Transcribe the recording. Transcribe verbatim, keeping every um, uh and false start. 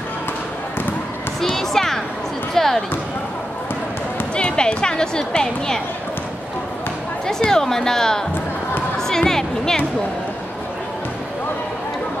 西向是这里，至于北向就是背面。这是我们的室内平面图。